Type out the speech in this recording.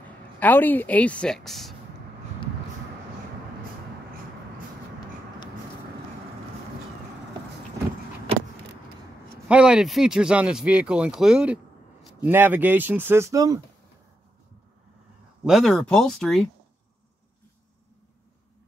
Audi A6. Highlighted features on this vehicle include navigation system, leather upholstery,